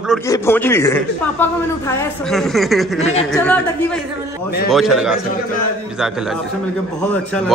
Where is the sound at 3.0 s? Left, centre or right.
Centre.